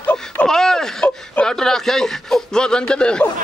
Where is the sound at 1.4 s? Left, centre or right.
Centre.